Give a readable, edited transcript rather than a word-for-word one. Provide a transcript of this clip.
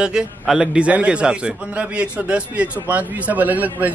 अलग डिजाइन के हिसाब से। 115 भी, 110 भी, 105 भी, सब अलग अलग प्राइस।